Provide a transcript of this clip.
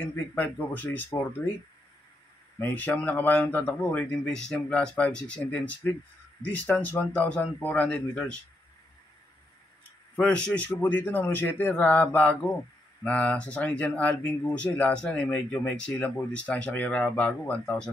Pick 5 Cover Series 4 to 8. May siyam na kabayong tatakbo, rating base system class 5, 6, and 10 split. Distance 1,400 meters. First choice ko po dito, number 7, Rabago. Na sasakyan ni John Alvin Guce. Last run ay medyo maiksi lang po distansya kay Rabago, 1,000.